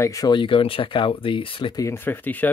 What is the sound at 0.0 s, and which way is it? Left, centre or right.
Speech, left.